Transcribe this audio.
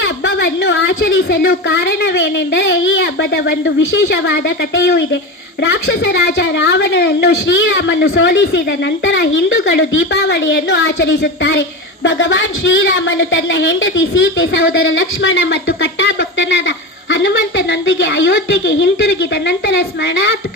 ಹಬ್ಬವನ್ನು ಆಚರಿಸಲು ಕಾರಣವೇನೆಂದರೆ, ಈ ಹಬ್ಬದ ಒಂದು ವಿಶೇಷವಾದ ಕಥೆಯೂ ಇದೆ. ರಾಕ್ಷಸ ರಾಜ ರಾವಣನನ್ನು ಶ್ರೀರಾಮನು ಸೋಲಿಸಿದ ನಂತರ ಹಿಂದೂಗಳು ದೀಪಾವಳಿಯನ್ನು ಆಚರಿಸುತ್ತಾರೆ. ಭಗವಾನ್ ಶ್ರೀರಾಮನು ತನ್ನ ಹೆಂಡತಿ ಸೀತೆ, ಸಹೋದರ ಲಕ್ಷ್ಮಣ ಮತ್ತು ಕಟ್ಟಾಭಕ್ತನಾದ ಹನುಮಂತನೊಂದಿಗೆ ಅಯೋಧ್ಯೆಗೆ ಹಿಂತಿರುಗಿದ ನಂತರ ಸ್ಮರಣಾರ್ಥ.